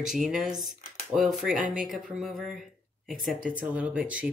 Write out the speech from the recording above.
Neutrogena's oil-free eye makeup remover, except it's a little bit cheaper.